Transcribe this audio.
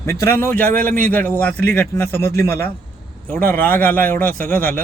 मित्रांनो, ज्या वेळेला मी वाचली घटना, समजली, मला एवढा राग आला, एवढा सगळं झालं.